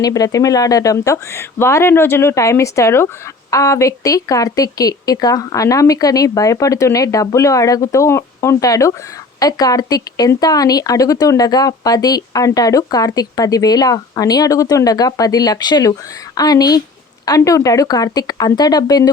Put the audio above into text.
బ్రతిమిలాడడంతో వారం రోజులు టైం ఇస్తాడు ఆ వ్యక్తి కార్తిక్కి. ఇక అనామికని భయపడుతూనే డబ్బులు అడుగుతూ ఉంటాడు కార్తిక్. ఎంత అని అడుగుతుండగా 10 అంటాడు కార్తిక్. 10,000 అని అడుగుతుండగా 10 లక్షలు అని అంటుంటాడు కార్తిక్. అంత డబ్బెందుకు?